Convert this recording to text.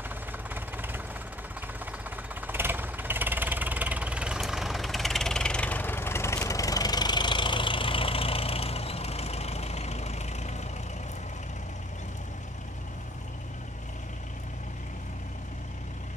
(no speech)